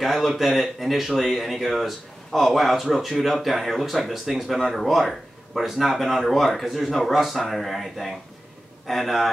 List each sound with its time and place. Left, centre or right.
0.0 s speech: centre